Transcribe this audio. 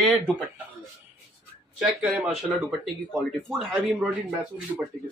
ये दुपट्टा चेक करें माशाल्लाह, दुपट्टे की quality full heavy embroidered Mysuri दुपट्टे के।